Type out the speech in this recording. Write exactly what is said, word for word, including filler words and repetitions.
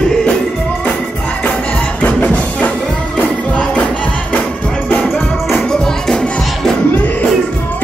Please, Lord. Fight my battles, Lord. Fight my battles, Lord. Please, Lord.